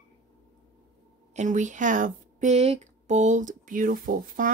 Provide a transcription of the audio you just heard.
And we have big, bold, beautiful font.